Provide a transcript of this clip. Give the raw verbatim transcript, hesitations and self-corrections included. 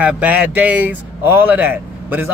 Have bad days, all of that. But it's